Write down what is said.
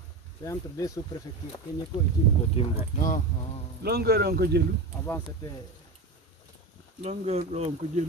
C'est entre deux sous-préfectures, Kenyeko et Timbo. Et Timbo. Longueur on ko jelu? Avant, c'était Longueur ɗo on ko jelu?